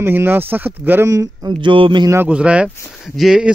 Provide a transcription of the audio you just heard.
महीना सख्त गर्म जो महीना गुजरा है, ये।